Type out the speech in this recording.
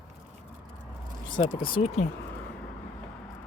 Все присутнє.